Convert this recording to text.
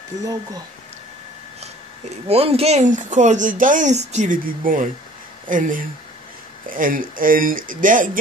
The logo. One game could cause a dynasty to be born. And that.